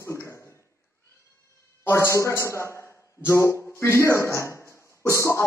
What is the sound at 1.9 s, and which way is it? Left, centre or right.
A man's voice, left.